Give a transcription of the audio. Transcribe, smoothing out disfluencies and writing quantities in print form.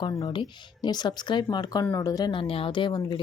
ನೋಡಿ. ನೀವು ಸಬ್ಸ್ಕ್ರೈಬ್ ಮಾಡ್ಕೊಂಡು ನೋಡಿದ್ರೆ ನಾನು ಯಾವುದೇ ಒಂದು ವಿಡಿಯೋ.